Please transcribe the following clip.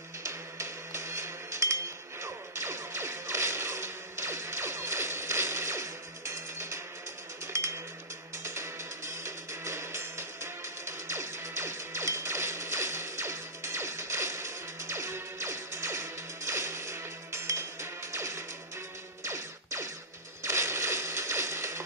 (no speech)